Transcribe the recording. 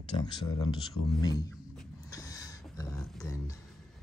Darkside underscore me, then.